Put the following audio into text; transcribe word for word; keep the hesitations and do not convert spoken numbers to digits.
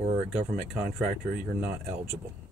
Or a government contractor, you're not eligible.